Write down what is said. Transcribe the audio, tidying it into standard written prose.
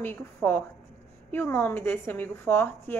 Amigo forte. E o nome desse amigo forte